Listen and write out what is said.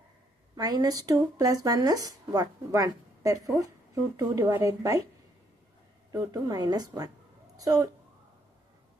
Minus 2 plus 1 is what? 1. Therefore, root 2 divided by root 2 minus 1. So